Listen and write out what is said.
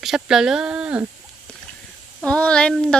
Sắp lời luôn. Ô, lên.